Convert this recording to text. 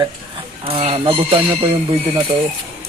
Magustuhan niyo po yung video na to.